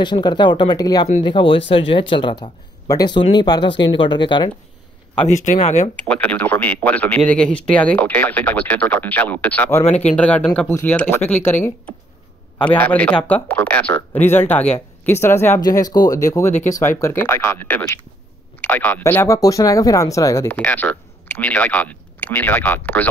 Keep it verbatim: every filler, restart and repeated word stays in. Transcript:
करता है ऑटोमेटिकली। आपने देखा वॉइस सर्च जो है चल रहा था, बट ये सुन नहीं पा रहा था स्क्रीन रिकॉर्डर के कारण। अब हिस्ट्री में आ गए हम, ये देखिए हिस्ट्री आ गई और मैंने किंडरगार्टन का पूछ लिया था, इस पर क्लिक करेंगे। अब यहाँ पर देखिए आपका रिजल्ट आ गया। किस तरह से आप जो है इसको देखोगे, देखिए स्वाइप करके पहले आपका क्वेश्चन आएगा फिर आंसर आएगा। देखिए।